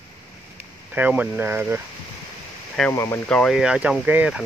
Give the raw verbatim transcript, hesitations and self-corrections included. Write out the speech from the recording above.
Theo mình theo mà mình coi ở trong cái thành.